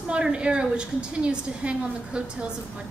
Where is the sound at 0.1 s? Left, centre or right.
Right.